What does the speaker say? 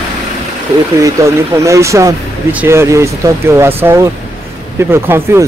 If we don't information which area is Tokyo or Seoul, people confused.